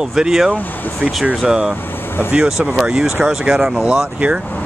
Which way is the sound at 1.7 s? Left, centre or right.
Left.